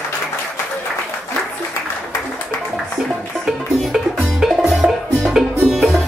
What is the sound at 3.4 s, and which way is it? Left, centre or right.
Music, centre.